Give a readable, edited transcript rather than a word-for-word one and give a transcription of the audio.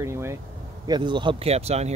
Anyway, we got these little hubcaps on here.